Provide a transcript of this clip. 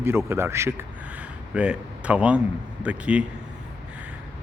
Bir o kadar şık ve tavandaki.